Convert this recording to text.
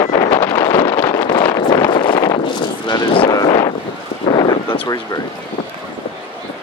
That is, that's where he's buried.